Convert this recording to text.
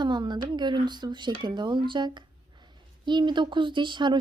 Tamamladım. Görüntüsü bu şekilde olacak. 29 diş haroşa.